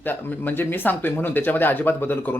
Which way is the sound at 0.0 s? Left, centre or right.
Left.